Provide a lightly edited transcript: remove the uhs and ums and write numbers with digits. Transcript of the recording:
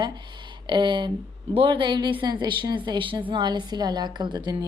Bu arada evliyseniz eşinizle, eşinizin ailesiyle alakalı da dinleyebilirsiniz.